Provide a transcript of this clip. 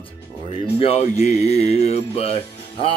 Yeah, but.